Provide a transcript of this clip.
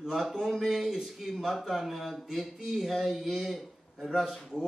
लातों में इसकी मत आना, देती है ये रस।